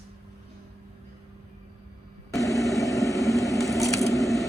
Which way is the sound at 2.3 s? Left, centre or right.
Centre.